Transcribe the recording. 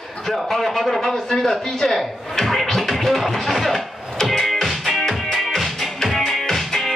자, 바로 가도록 하겠습니다. DJ 음악 주세요.